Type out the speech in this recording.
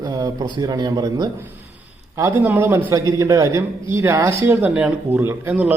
പ്രൊസീജിയറാണ് ഞാൻ പറയുന്നത്. ആദ്യം നമ്മൾ മനസ്സിലാക്കിയിരിക്കേണ്ട കാര്യം, ഈ രാശികൾ തന്നെയാണ് കൂറുകൾ എന്നുള്ള.